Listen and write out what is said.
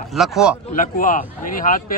लकवा। लकवा यानी हाथ पैर।